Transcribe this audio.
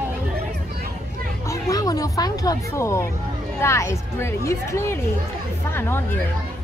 Oh wow, on your fan club form. That is brilliant. You've clearly a fan, aren't you?